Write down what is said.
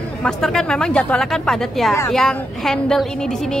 Master kan memang jadwalnya kan padat ya. Yang handle ini di sini.